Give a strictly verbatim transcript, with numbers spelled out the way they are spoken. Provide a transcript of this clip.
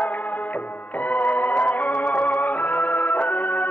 (no speech)